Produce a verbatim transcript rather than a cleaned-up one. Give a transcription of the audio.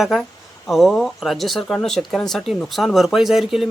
काय? अहो, राज्य सरकारनं शेतकऱ्यांसाठी नुकसान भरपाई जाहीर केली.